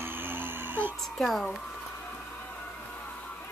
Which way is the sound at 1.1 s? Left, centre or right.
Centre.